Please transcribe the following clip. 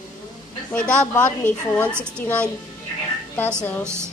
My dad bought me for 169 pesos.